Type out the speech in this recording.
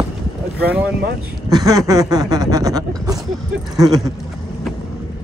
Adrenaline much?